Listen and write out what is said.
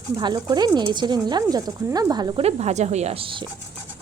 ভালো করে নেড়ে চেড়ে নিলাম যতক্ষণ না ভালো করে ভাজা হয়ে আসছে।